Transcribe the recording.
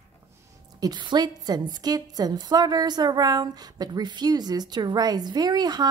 It flits and skids and flutters around, but refuses to rise very high.